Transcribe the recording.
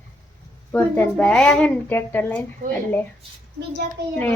ગોરધનભાઈ આયા છે ને ટ્રેક્ટર લઈને એટલે. બીજા કયા? ને.